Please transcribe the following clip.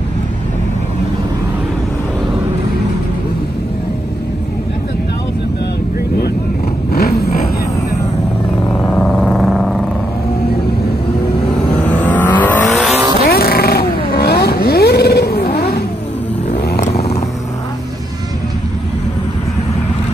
That's 1,000, the green one.